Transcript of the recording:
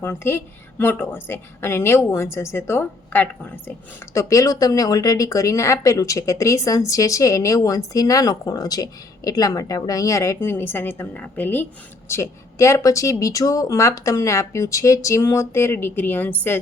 કોણથી મોટો હશે અને 90 અંશ હશે તો કાટકોણ હશે. તો પેલું તમને ઓલરેડી કરીને આપેલું છે કે 30 અંશ જે છે એ 90 અંશથી નાનો ખૂણો છે, એટલા માટે આપણે અહીંયા રાઈટની નિશાની તમને આપેલી છે. ત્યાર પછી બીજું માપ તમને આપ્યું છે 74 ડિગ્રી અંશ.